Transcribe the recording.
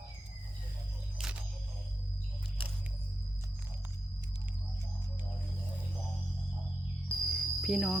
พี่น้อง